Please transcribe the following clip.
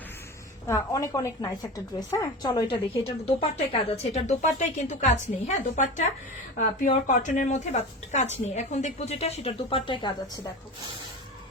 অনেক অনেক নাইস একটা ড্রেস। হ্যাঁ, চলো এটা দেখি। এটার দোপাট্টায় কাজ আছে, এটার দোপাট্টায় কিন্তু কাজ নেই। হ্যাঁ, দোপাট্টা পিওর কটনের মধ্যে বা কাজ নেই। এখন দেখবো যেটা, সেটার দোপাট্টায় কাজ আছে, দেখো।